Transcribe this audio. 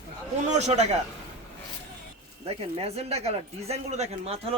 1500 টাকা। দেখেন magenta colour, ডিজাইনগুলো দেখেন, মাথা।